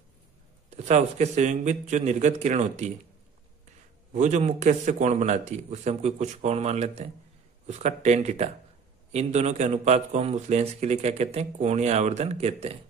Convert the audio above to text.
तथा उसके संयुग्मित जो निर्गत किरण होती है वो जो मुख्य अक्ष से कोण बनाती है उसे हम कोई कुछ कोण मान लेते हैं, उसका tan theta. इन दोनों के अनुपात को हम उस लेंस के लिए क्या कहते हैं, कोणीय आवर्धन कहते हैं।